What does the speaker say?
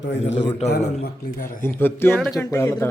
ಇಲ್ಲ ಬಿಟ್ಟು ನನ್ನ ಮಕ್ಕಳಿದ್ದಾರೆ. ಇನ್ನು ಪ್ರತಿಯೊಂದು ಚೆಕ್ ಎಲ್ಲ.